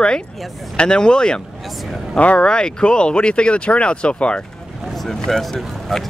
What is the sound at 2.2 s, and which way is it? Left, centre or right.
Speech, left.